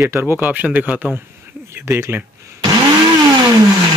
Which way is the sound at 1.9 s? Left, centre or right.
Right.